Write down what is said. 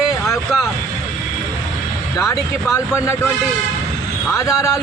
ఆ యొక్క దాడికి పాల్పడినటువంటి ఆధారాలు.